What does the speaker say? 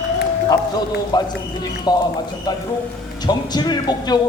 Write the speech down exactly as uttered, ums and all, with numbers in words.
앞서도 말씀드린 바와 마찬가지로 정치를 목적으로.